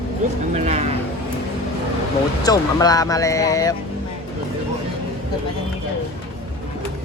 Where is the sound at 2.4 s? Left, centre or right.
Centre.